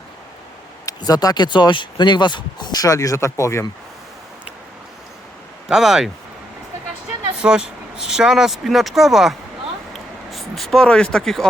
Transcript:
Za takie coś, to niech was strzeli, że tak powiem. Dawaj. Jest taka ściana. Coś, ściana spinaczkowa. No. Sporo jest takich.